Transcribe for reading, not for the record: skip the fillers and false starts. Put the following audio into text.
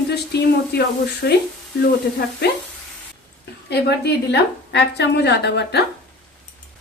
কিন্তু স্টিম অতি অবশ্যই লোতে থাকবে। এবার দিয়ে দিলাম 1 চামচ আদা বাটা।